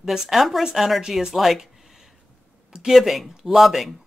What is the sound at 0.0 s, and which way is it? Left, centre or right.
Speech, centre.